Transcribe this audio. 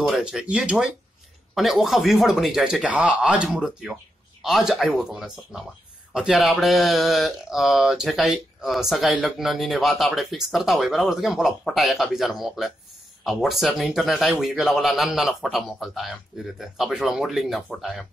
દોરે છે એ જોઈ અને ઓખા વિહવળ બની જાય છે કે હા, આ જ મૂર્તિઓ, આ જ આવ્યો તો મને સપનામાં. અત્યારે આપણે જે કાંઈ સગાઈ લગ્નની વાત આપણે ફિક્સ કરતા હોય, બરાબર, તો કેમ બોલો ફોટા એકાબીજાને મોકલે. આ વોટ્સએપ ને ઇન્ટરનેટ આવ્યું એ પેલા ઓલા નાના નાના ફોટા મોકલતા એમ, એ રીતે, કાં પછી ઓલા મોડલિંગના ફોટા એમ.